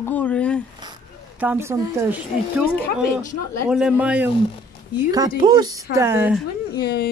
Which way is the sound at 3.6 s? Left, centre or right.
Centre.